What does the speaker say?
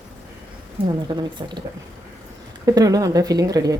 നന്നായിട്ടൊന്ന് മിക്സ് ആക്കി എടുക്കാം. ഇത്രയേ ഉള്ളൂ, നമ്മുടെ ഫില്ലിംഗ് റെഡി.